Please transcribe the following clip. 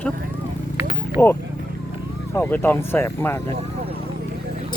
โอ้ เข้าไปตองแสบมากเลย